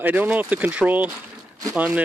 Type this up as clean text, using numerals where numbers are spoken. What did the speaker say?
I don't know if the control on